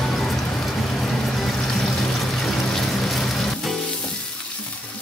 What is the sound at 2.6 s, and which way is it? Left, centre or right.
Music, centre.